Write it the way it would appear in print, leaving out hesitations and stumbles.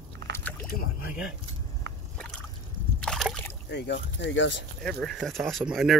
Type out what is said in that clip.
Come on, my guy. There you go. There he goes. Ever. That's awesome. I never.